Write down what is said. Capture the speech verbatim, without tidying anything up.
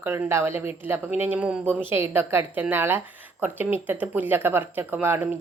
ഉണ്ടാവുമല്ലോ വീട്ടിൽ. അപ്പോൾ പിന്നെ ഞാൻ മുമ്പും ഷെയ്ഡൊക്കെ അടിച്ച നാളെ കുറച്ച് മുറ്റത്ത് പുല്ലൊക്കെ പറിച്ചൊക്കെ വേണം.